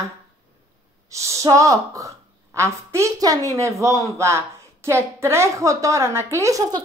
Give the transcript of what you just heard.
Σοκ! Αυτή κι αν είναι βόμβα. Και τρέχω τώρα να κλείσω αυτό.